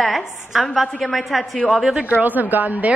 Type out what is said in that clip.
Best. I'm about to get my tattoo. All the other girls have gotten their